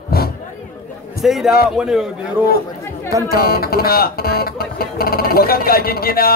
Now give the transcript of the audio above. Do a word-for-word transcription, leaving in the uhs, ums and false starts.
Sai da wani bero kanka hunkuna wa kanka gingina.